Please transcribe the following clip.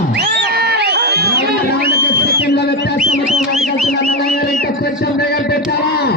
రౌండ్కి సెకండ్ల వ్యత్యాసంతో వెనకెళ్తున్న నల్లయ్య ఇంకా కొంచెం వేగం పెంచాలా?